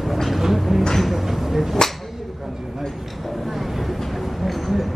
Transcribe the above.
このページが走る感じがないでしょ。